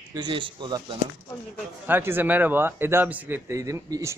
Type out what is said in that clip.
Göce'ye odaklanın. Herkese merhaba. Eda Bisiklet'teydim. Bir iş